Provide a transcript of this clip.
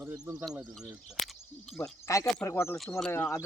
एकदम चांगला आहे त्याचा. बरं, काय काय फरक वाटला तुम्हाला?